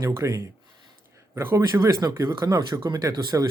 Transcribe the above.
Україні. Враховуючи висновки виконавчого комітету селищної